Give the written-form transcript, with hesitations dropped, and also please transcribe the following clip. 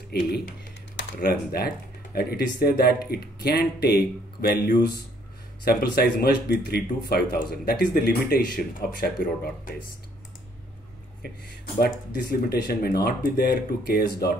A, run that, and it is said that it can take values, sample size must be 3 to 5000. That is the limitation of Shapiro.test. Okay. But this limitation may not be there to ks.